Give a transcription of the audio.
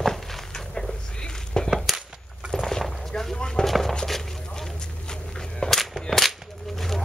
See? You got the one? Yeah.